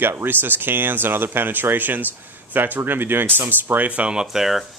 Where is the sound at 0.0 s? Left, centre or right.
Right.